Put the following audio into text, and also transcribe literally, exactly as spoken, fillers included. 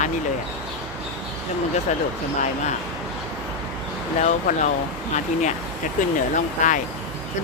นี่เลยอะ แล้วมันก็สะดวกสบายมาก แล้วพอเรามาที่เนี่ย จะขึ้นเหนือล่องใต้